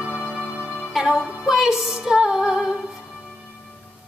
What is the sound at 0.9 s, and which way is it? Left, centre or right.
Music, centre.